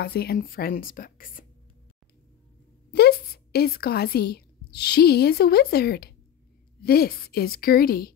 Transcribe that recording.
Gauzy and Friends books. This is Gauzy. She is a wizard. This is Gertie.